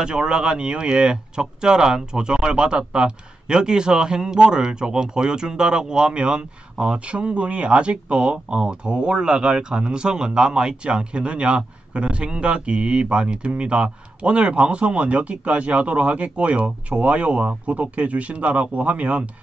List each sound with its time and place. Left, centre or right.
0.0 s speech: centre; by 19.2 s right